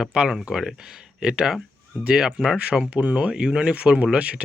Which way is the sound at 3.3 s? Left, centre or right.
Centre.